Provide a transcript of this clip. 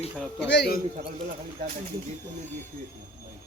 খারাপ তো। আজকে আমি সকালবেলা খালি দাদা গেট দিয়ে শুয়েছিলাম।